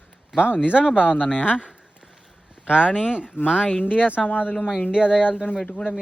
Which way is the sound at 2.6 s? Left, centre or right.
Right.